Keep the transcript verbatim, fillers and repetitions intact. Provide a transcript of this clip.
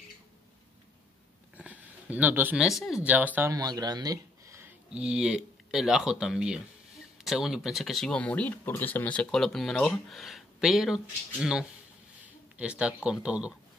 No, dos meses ya va a estar más grande. Y el ajo también. Según yo pensé que se iba a morir porque se me secó la primera hoja, pero no, está con todo.